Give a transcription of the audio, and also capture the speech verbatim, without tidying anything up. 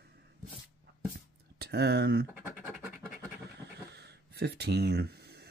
ten, fifteen.